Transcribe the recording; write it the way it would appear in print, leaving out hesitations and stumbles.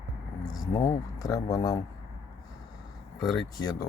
Знов треба нам перекидувати.